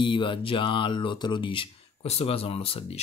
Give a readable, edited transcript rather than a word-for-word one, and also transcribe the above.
Giallo, te lo dice. In questo caso non lo sta dicendo.